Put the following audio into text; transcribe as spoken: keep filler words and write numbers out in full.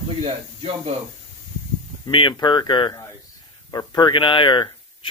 Look at that, jumbo. Me and Perk are, nice. Or Perk and I are.